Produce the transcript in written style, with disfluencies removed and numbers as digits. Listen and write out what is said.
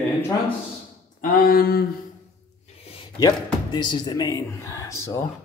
Entrance, and yep, this is the main. So.